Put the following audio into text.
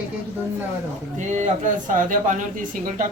एक एक दोन लावायला होते. ते आपल्या साध्या पाण्यावरती सिंगल टाक.